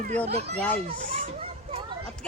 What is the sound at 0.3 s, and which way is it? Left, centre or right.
Speech, right.